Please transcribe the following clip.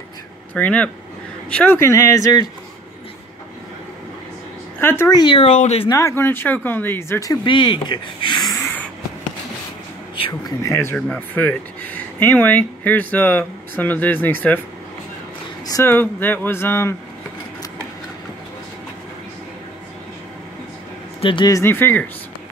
3 and up. Choking hazard. A 3-year-old is not going to choke on these. They're too big. Choking hazard my foot. Anyway, here's some of the Disney stuff. So that was the Disney figures.